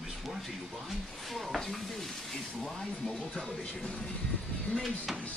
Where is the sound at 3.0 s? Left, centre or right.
Centre.